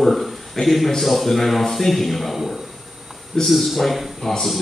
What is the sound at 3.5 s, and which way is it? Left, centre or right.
Speech, centre.